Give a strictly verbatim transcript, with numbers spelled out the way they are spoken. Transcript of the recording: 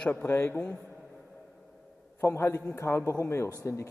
Prägung vom heiligen Karl Borromäus, den die